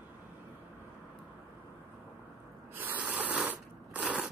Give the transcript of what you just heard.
(no speech)